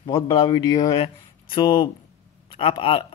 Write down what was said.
बहुत बड़ा वीडियो है। सो आप।